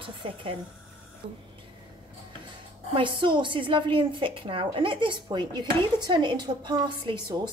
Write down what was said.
To thicken. My sauce is lovely and thick now, and at this point you can either turn it into a parsley sauce.